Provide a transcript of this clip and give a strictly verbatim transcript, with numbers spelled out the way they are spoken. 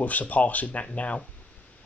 Of surpassing that now.